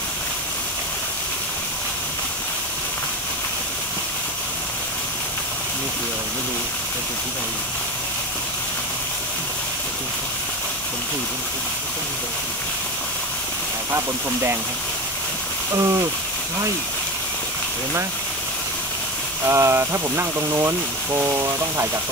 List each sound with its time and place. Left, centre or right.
13.9 s speech: right
15.7 s speech: right
19.4 s speech: right